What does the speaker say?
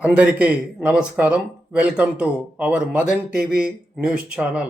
అందరికీ నమస్కారం. Welcome to our Madan TV news channel.